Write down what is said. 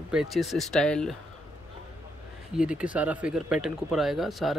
Patches style, ये देखिए सारा फिगर पैटर्न के ऊपर आएगा, सारा।